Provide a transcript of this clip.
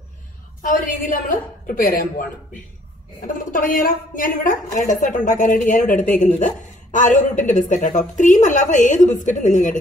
ആ ഒരു രീതിയിൽ നമ്മൾ പ്രിപ്പയർ ചെയ്യാൻ പോവാണ്. അപ്പൊ നമുക്ക് തുടങ്ങിയാലോ? ഞാനിവിടെ ഡെസേർട്ട് ഉണ്ടാക്കാനായിട്ട് ഞാനിവിടെ എടുത്തേക്കുന്നത് ആരോ റൂട്ടിന്റെ ബിസ്ക്കറ്റ് കേട്ടോ. ക്രീം അല്ലാത്ത ഏത് ബിസ്ക്കറ്റും നിങ്ങൾക്ക് എടുക്കാം.